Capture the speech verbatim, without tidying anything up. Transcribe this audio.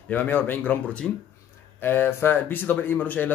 يبقى مية وأربعين جرام بروتين. آه فال بي سي إيه إيه ملوش اي.